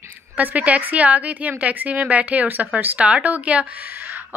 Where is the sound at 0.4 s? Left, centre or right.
Right.